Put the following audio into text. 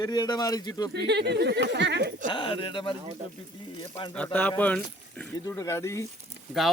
रेडा मारीची टोपी, हा रेडा मारीची टोपी ती हे पांढरा. आता आपण ही दूध गाडी. गाव.